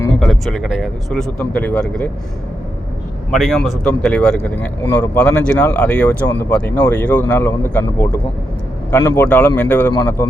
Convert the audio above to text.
கழிப்புச்சொல்லி கிடையாது. சுழி சுத்தம் தெளிவாக இருக்குது. மடிகாம்பு சுத்தம் தெளிவாக இருக்குதுங்க. இன்னொரு 15 நாள் அதிகபட்சம் வந்து பார்த்திங்கன்னா ஒரு 20 நாளில் வந்து கன்று போட்டுக்கும். கன்று போட்டாலும் எந்த விதமான